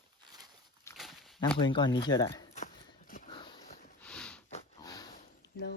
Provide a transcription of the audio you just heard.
นั่งคุยกันก่อนนี่เชื่อได้